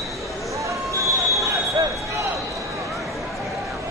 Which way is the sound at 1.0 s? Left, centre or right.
Right.